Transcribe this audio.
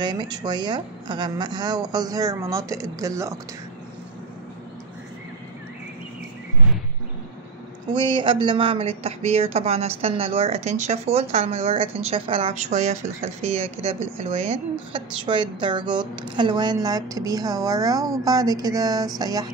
غامق شوية، اغمقها واظهر مناطق الظل أكتر. وقبل ما اعمل التحبير طبعا هستنى الورقة تنشف، وقلت على ما الورقة تنشف العب شوية في الخلفية كده بالألوان. خدت شوية درجات ألوان لعبت بيها ورا، وبعد كده سيحت.